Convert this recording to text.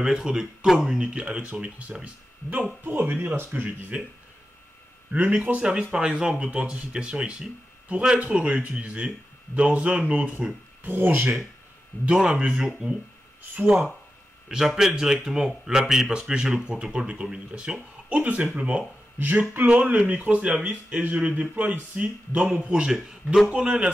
Permettre de communiquer avec son microservice. Donc, pour revenir à ce que je disais, le microservice, par exemple, d'authentification ici, pourrait être réutilisé dans un autre projet, dans la mesure où, soit j'appelle directement l'API parce que j'ai le protocole de communication, ou tout simplement, je clone le microservice et je le déploie ici dans mon projet. Donc, on a un